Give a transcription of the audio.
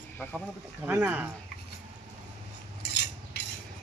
না খাবে না তো কি খাবে? না।